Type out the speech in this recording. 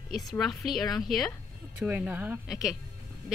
It's roughly around here. 2.5. Okay.